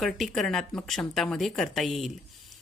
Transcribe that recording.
बळकटीकरणात्मक क्षमतामध्ये करता येईल.